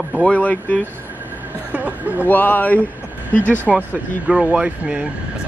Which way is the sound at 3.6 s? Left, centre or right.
Centre.